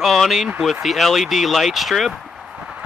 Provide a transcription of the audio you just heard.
Awning with the LED light strip.